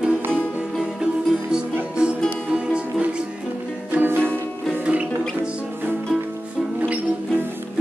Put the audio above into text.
Even in a first kiss, the point to say yes, and also for you.